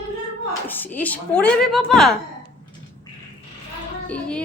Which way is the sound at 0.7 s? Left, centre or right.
Centre.